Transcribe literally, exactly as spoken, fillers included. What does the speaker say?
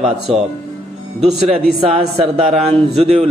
वाचप. दुसऱ्या दिसा सरदारान जुदेव.